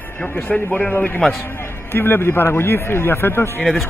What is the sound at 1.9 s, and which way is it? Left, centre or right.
A man's voice, left.